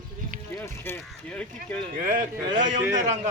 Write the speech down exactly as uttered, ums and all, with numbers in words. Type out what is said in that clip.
केळ येऊन रांगा.